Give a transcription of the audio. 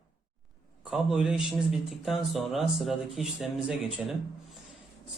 Kablo ile işimiz bittikten sonra sıradaki işlemimize geçelim.